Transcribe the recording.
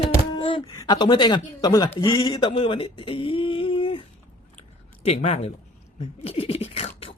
อ่ะตบมือตัวเองก่อนตบมือก่อนยี่ตบมือวันนี้อี เก่งมากเลยลูก